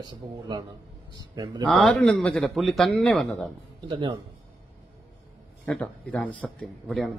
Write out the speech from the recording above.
വിശപ്പ് കൂടുതലാണ്. ആരും നിർമ്മിച്ചില്ല, പുള്ളി തന്നെ വന്നതാണ്. തന്നെ വന്നു. കേട്ടോ, ഇതാണ് സത്യം. ഇവിടെയാണ്.